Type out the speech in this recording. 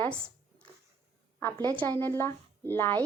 आपल्या चॅनलला लाईक.